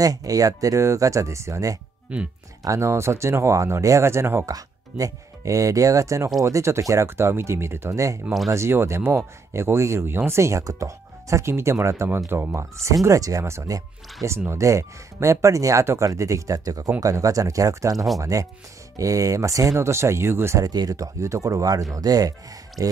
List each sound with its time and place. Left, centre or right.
0.0 s speech: right
2.1 s speech: centre
2.6 s speech: right
4.5 s speech: right
12.8 s speech: right
17.9 s speech: centre
18.2 s speech: right
20.6 s speech: right